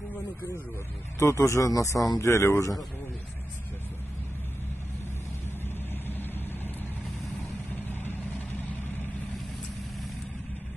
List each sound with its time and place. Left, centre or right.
1.2 s speech: left
2.1 s speech: left
6.0 s vehicle: left
7.7 s vehicle: left